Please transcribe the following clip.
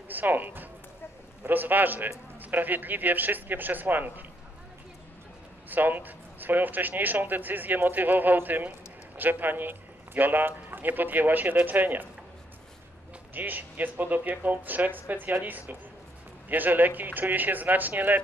Sąd rozważy sprawiedliwie wszystkie przesłanki. Sąd swoją wcześniejszą decyzję motywował tym, że pani Jola nie podjęła się leczenia. Dziś jest pod opieką trzech specjalistów. Bierze leki i czuje się znacznie lepiej.